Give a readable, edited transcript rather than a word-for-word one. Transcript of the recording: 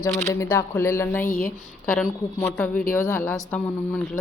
त्याच्यामध्ये मी दाखवलेलं नाही आहे, कारण खूप मोठा व्हिडिओ झाला असता म्हणून म्हटलं.